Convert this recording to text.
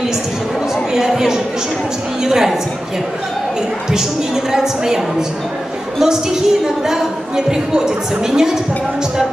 Стихи, но музыку я реже пишу, потому что мне не нравится, как я пишу, мне не нравится моя музыка. Но стихи иногда мне приходится менять, потому что